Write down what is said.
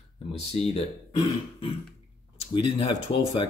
And we see that we didn't have 12-factor.